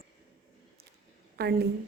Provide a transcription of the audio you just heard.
आणि.